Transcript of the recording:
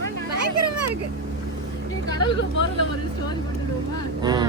பயங்கரமா இருக்கு. கடலுக்கு போறதுல ஒரு ஸ்டோரி பண்ணிடுவோமா?